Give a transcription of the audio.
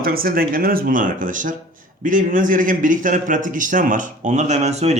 Matematiksel denklemlerimiz bunlar arkadaşlar. Bir de bilmeniz gereken bir iki tane pratik işlem var. Onları da hemen söyleyeyim.